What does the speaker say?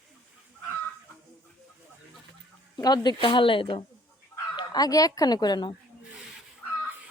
অর্ধেকটা হালাই দাও, আগে একখানে করে নাও।